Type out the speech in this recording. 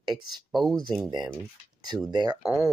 exposing them to their own.